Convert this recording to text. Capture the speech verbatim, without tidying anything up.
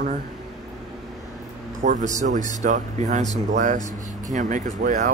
Poor Vasily stuck behind some glass. He can't make his way out.